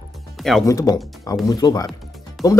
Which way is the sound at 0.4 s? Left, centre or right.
Centre.